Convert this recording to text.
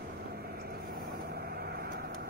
(no speech)